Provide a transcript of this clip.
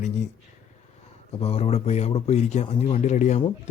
ഇനി. അപ്പോൾ അവരവിടെ പോയി ഇരിക്കാം. അഞ്ച് വണ്ടി റെഡിയാകുമ്പോൾ.